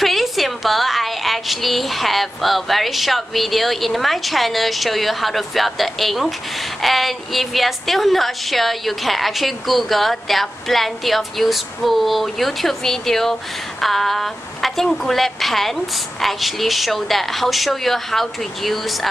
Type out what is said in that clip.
Pretty simple. I actually have a very short video in my channel show you how to fill up the ink, and if you are still not sure, you can actually Google. There are plenty of useful YouTube video. I think Goulet Pens actually show that, show you how to use